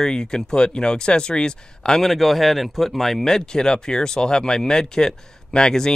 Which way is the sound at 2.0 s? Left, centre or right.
Centre.